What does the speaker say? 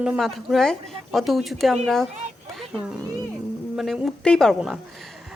মাথা ঘোরায়, অত উঁচুতে আমরা মানে উঠতেই পারবো না।